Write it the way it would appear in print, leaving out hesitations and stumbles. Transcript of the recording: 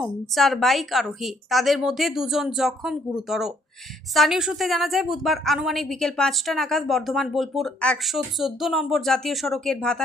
চার বাইক আরোহী, তাদের মধ্যে দুজন জখম গুরুতর। স্থানীয় সূত্রে জানা যায়, বুধবার আনুমানিক বিকেল 5টা নাগাদ বর্ধমান বোলপুর 114 নম্বর জাতীয় সড়কের ভাতা।